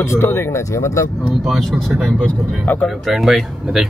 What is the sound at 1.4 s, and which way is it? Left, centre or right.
Speech, centre.